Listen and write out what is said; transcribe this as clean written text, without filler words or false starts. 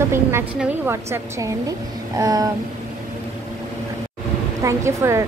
మీకు నచ్చినవి వాట్సాప్ చేయండి. Thank you for.